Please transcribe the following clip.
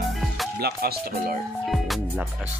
Black Australorp. Ayun, Black.